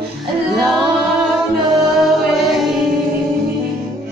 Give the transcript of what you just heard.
Along the way.